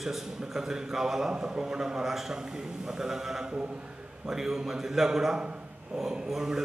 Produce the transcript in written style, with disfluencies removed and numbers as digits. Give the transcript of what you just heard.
నిఖత్ జరీన్ కావాలా. తప్పకుండా మా రాష్ట్రానికి, మా తెలంగాణకు మరియు మా జిల్లా కూడా గోల్డ్ మెడల్.